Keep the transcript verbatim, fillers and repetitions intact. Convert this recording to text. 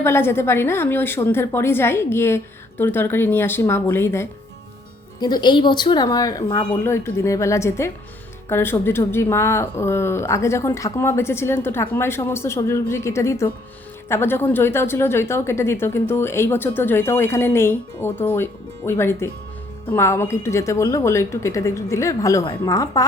বেলা যেতে পারি না, আমি ওই সন্ধ্যের পরই যাই, গিয়ে তরি তরকারি নিয়ে আসি, মা বলেই দেয়। কিন্তু এই বছর আমার মা বললো একটু দিনের বেলা যেতে, কারণ সবজি টবজি মা আগে যখন ঠাকুমা বেঁচেছিলেন তো ঠাকুমাই সমস্ত সবজি টবজি কেটে দিত, তারপর যখন জয়িতাও ছিল জয়িতাও কেটে দিত, কিন্তু এই বছর তো জয়িতাও এখানে নেই, ও তো ওই ওই বাড়িতে। তো মা আমাকে একটু যেতে বললো, বললো একটু কেটে দিলে ভালো হয়। মা পা।